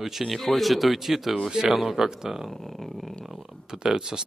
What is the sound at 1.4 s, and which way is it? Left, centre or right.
Speech, right.